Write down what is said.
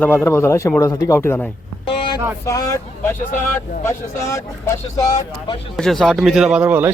बाजार भाव झाला. शंभरासाठी गावठी दाणा आहे. 60, 560, 560, 560, 500. 560 मेथीचा बाजार भाव झाला.